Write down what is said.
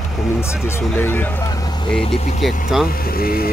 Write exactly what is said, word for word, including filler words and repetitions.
Commune Cité Soleil et depuis quelque temps et.